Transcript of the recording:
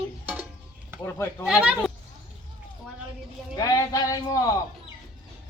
অল্প একটু। তোমার গালে দিয়ে দিই আমি। গায়ে।